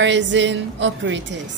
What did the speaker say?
Comparison operators.